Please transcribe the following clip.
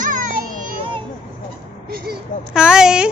हाय।